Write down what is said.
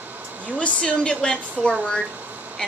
You assumed it went forward, and